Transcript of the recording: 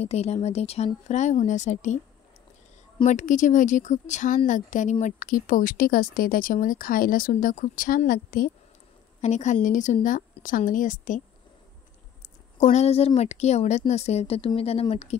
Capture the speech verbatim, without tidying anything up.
तेलामध्ये छान फ्राय होण्यासाठी. मटकीची भजी खूप छान लागते आणि मटकी पौष्टिक असते, त्याच्यामुळे खायलासुद्धा खूप छान लागते आणि खाल्लेलीसुद्धा चांगली असते. कोणाला जर मटकी आवडत नसेल तर तुम्ही त्यांना मटकी.